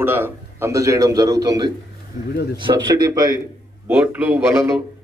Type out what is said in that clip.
కూడా అందజేయడం జరుగుతుంది. సబ్సిడీపై బోట్లు, వలలు.